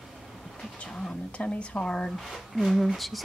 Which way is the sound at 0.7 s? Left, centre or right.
Centre.